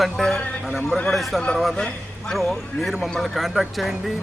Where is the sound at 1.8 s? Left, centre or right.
Centre.